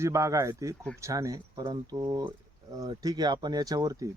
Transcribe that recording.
जी बाग आहे ती खूप छान आहे, परंतु ठीक आहे, आपण याच्यावरती.